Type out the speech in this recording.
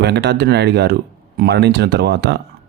వెంకటాద్రి నాయుడు గారు మరణించిన తర్వాత.